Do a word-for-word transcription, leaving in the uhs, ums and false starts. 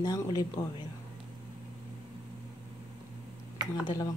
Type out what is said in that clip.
Ng olive oil. Mga dalawang